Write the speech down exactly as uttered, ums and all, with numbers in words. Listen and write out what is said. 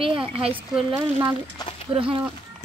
High స్కూల్లో మా గృహ.